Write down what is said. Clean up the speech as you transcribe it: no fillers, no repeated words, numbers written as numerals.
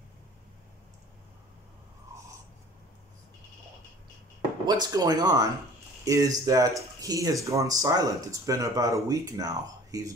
What's going on is that he has gone silent. It's been about a week now. He's